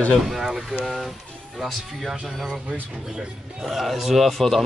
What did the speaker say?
Zo. Eigenlijk de laatste 4 jaar zijn we daar wel geweest. Ja, het is wel even wat anders.